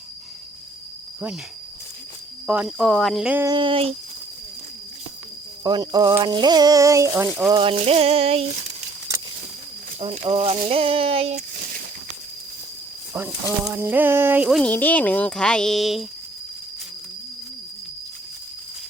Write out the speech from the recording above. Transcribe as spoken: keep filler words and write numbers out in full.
พุ่นน่ะ อ่อนๆเลย อ่อนๆเลย อ่อนๆเลย อ่อนๆเลย อ่อนๆเลยอุ้ยนี่เด้หนึ่งไข่